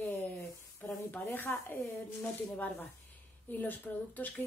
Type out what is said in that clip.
Para mi pareja no tiene barba y los productos que